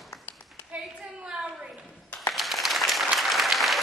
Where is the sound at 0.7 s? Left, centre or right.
Centre.